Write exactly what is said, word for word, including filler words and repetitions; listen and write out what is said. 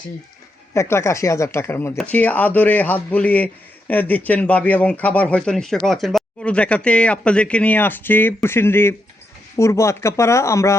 এক লাখ আশি হাজার টাকার মধ্যে। আদরে হাত বুলিয়ে এ, দিচ্ছেন বাবি এবং খাবার হয়তো নিশ্চয় খাওয়াচ্ছেন। গরু দেখাতে আপনাদেরকে নিয়ে আসছি নরসিংদী পূর্ব আতকাপাড়া। আমরা।